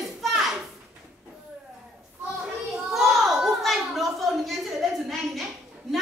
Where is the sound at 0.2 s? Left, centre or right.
Centre.